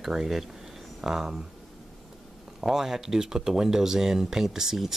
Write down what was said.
Decorated. All I have to do is put the windows in, paint the seats.